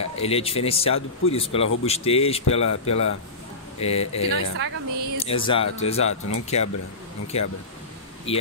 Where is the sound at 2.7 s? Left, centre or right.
Left.